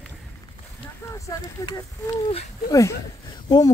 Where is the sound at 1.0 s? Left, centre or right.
Left.